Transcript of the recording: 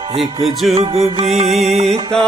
एक जुग बीता।